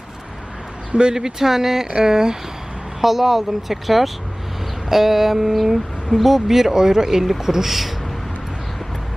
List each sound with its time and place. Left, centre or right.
1.1 s speech: centre
3.0 s speech: centre